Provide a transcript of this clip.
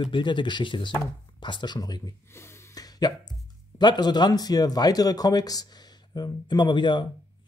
Bebilderte Geschichte, deswegen passt das schon noch irgendwie. Ja, bleibt also dran für weitere Comics. Immer mal wieder.